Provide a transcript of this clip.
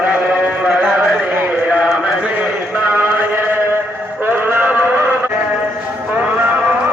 ராமகிருஷ்ணாய. ஓம் நமோ.